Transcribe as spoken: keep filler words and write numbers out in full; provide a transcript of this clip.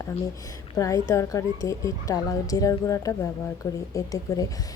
আমি প্রায় তরকারিতে এই টালা জিরার গুঁড়াটা ব্যবহার করি, এতে করে।